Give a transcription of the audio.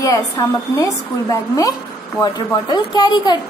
Yes, हम अपने school bag में water bottle carry करते।